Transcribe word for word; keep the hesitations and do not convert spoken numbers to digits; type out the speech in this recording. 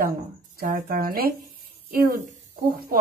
ডাঙৰ, যাৰ কাৰণে এই কোষ।